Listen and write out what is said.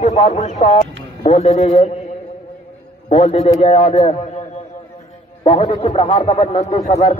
Powerful shot, ball दे दीजिए, ball दे दीजिए और बहुत अच्छे प्रहार था पर नंदू सरदार।